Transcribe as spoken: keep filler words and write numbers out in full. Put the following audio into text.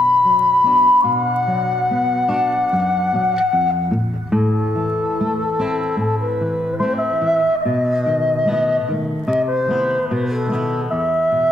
(no speech)